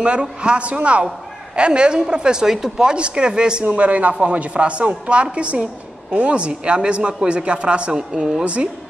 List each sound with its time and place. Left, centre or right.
0.0 s a woman's voice: right
3.7 s a woman's voice: right; by 8.5 s centre